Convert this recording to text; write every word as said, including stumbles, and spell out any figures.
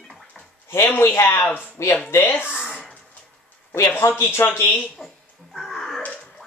Him we have, we have this. We have Hunky Chunky.